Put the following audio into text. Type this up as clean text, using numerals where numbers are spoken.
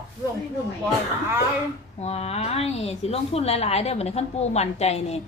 ลงทุนบ่หลาย ว้ายสิลงทุนหลายๆเด้อบัดนี้คันปู่มั่นใจนี่